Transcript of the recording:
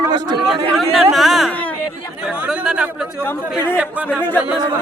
ఎక్కడుందన్న? ఎక్కడుందన్న? Apply.